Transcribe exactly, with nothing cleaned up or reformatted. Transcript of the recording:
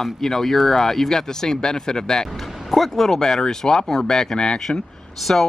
You know, you're, uh, you've got the same benefit of that. Quick little battery swap and we're back in action. So